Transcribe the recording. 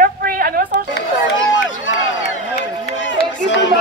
Free. I know it's so much love.